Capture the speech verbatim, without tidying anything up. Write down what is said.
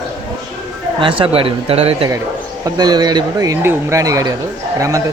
Non stop ಗಾಡಿ ನೋಡಿ, ತಡರಹಿತ ಗಾಡಿ. ಪಕ್ಕದಲ್ಲಿರೋ ಗಾಡಿ ಬಂದು ಇಂಡಿ ಉಮ್ರಾಣಿ ಗಾಡಿ ಅದು, ಗ್ರಾಮಾಂತರ.